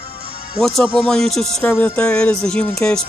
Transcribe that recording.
What's up, all my YouTube subscribers out there? It is the Human Cave.